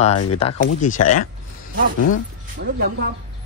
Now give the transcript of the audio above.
Người ta không có chia sẻ. Ừ. Nước giùm không?